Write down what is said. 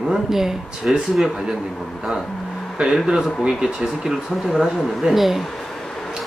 네. 제습에 관련된 겁니다. 그러니까 예를 들어서 고객님께 제습기를 선택을 하셨는데 네.